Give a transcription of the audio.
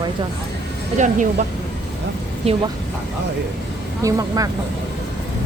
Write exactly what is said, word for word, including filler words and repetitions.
ไอ้จอนไอ้จอนหิวปะ หิวปะ หิวมากๆปะ